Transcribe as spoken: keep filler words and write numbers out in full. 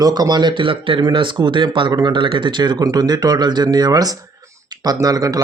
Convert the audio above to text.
లోకమాన్య తిలక్ టెర్మినస్కు ఉదయం పదకొండు గంటలకైతే చేరుకుంటుంది. Total journey hours పద్నాలుగు గంటల.